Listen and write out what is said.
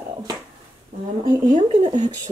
I am going to actually